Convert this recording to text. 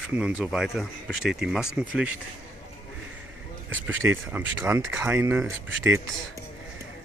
Und so weiter besteht die Maskenpflicht. Es besteht am Strand keine, es besteht